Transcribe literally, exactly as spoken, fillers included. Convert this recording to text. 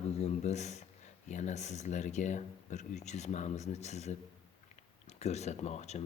Bugun biz yana sizlarga bir uy chizmamizni chizib ko'rsatmoqchimiz.